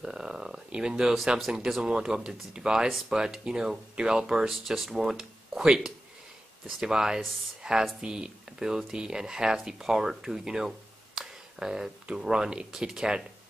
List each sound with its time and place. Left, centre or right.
0.0 s speech: centre